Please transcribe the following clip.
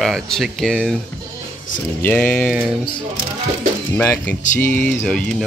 Fried chicken, some yams, mac and cheese. Oh, you know.